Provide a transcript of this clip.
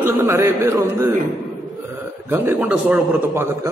இருந்து நிறைய பேர் வந்து கங்கை கொண்ட சோழபுரத்தை பார்க்கறதுக்காக.